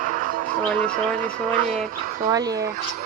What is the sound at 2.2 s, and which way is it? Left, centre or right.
Speech, centre.